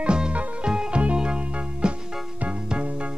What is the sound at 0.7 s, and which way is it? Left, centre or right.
Music, centre.